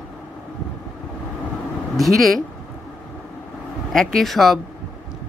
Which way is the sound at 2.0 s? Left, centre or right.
Centre.